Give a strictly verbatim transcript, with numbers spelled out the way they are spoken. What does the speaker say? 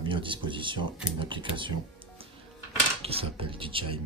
Mis à disposition une application qui s'appelle D J I.